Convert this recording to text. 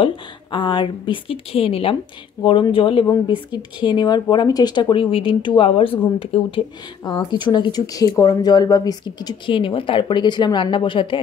আর biscuit খেয়ে নিলাম। গরম জল এবং বিস্কিট খেয়ে নেওয়ার পর আমি চেষ্টা করি উইদিন 2 আওয়ার্স ঘুম থেকে উঠে কিছু না কিছু খেয়ে, গরম জল বা বিস্কিট কিছু খেয়ে নেওয়া। তারপরে গেছিলাম রান্না বসাতে।